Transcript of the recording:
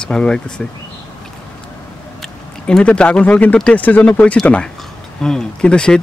ভালো লাগতেছে। এমনিতে ড্রাগন ফল কিন্তু টেস্টের জন্য পরিচিত না, কিন্তু সেই।